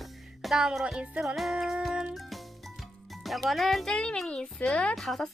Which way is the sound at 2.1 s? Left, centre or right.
Centre.